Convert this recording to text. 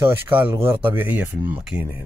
اشكال غير طبيعية في الماكينة.